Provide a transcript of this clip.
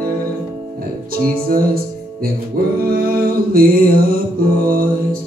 At Jesus than worldly applause.